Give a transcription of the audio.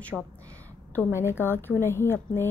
Shop. तो मैंने कहा क्यों नहीं अपने।